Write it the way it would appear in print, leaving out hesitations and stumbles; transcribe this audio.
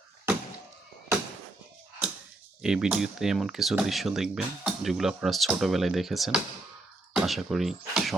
এই ভিডিওতে এমন কিছু দৃশ্য দেখবেন যেগুলো আপনারা ছোটবেলায় দেখেছেন। আশা করি।